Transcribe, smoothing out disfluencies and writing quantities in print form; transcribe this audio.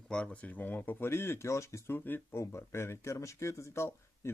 Claro, vocês vão a uma papelaria, quiosque, isso tudo, e pumba, pedem, quero umas chaquetas e tal. E